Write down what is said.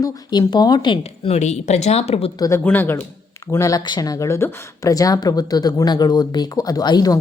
Important ನೋಡಿ, ಪ್ರಜಾಪ್ರಭುತ್ವದ ಗುಣಗಳು, ಗುಣಲಕ್ಷಣಗಳದು, ಪ್ರಜಾಪ್ರಭುತ್ವದ ಗುಣಗಳು ಓದಬೇಕು. ಅದು 5.